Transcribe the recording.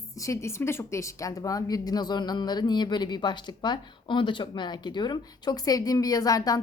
İsmi de çok değişik geldi bana. Bir Dinozorun Anıları, niye böyle bir başlık var? Onu da çok merak ediyorum. Çok sevdiğim bir yazardan.